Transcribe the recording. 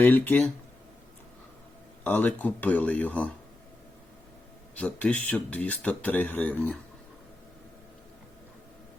Пильки, але купили його за 1203 гривні.